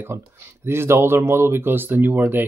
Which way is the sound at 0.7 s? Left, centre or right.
Right.